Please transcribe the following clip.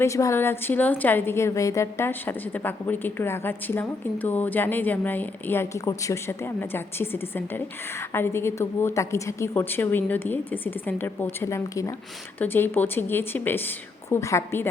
বেশ ভালো লাগছিল চারিদিকের ওয়েদারটা, সাথে সাথে পাকুবুড়িকে একটু রাগাচ্ছিলামও, কিন্তু জানে যে আমরা ইয়ার্কি করছি ওর সাথে, আমরা যাচ্ছি সিটি সেন্টারে। আর এদিকে তবুও তাকিঝাঁকি করছে উইন্ডো দিয়ে যে সিটি সেন্টার পৌঁছালাম কি না। তো যেই পৌঁছে গিয়েছি বেশ খুব হ্যাপি।